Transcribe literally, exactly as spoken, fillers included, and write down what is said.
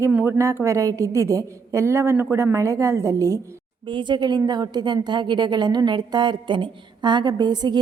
ಮೂರ್ನಾಲ್ಕು ವೆರೈಟಿದ್ದಿದೆ. ಎಲ್ಲವನ್ನು ಕೂಡ ಮಳೆಗಾಲದಲ್ಲಿ ಬೀಜಗಳಿಂದ ಹುಟ್ಟಿದಂತಹ ಗಿಡಗಳನ್ನು ನೆಡ್ತಾ ಇರ್ತೇನೆ. ಆಗ ಬೇಸಿಗೆ.